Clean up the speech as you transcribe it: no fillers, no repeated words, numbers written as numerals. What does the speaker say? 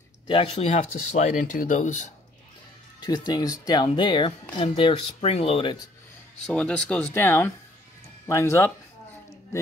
They actually have to slide into those two things down there, and they're spring-loaded. So when this goes down, lines up,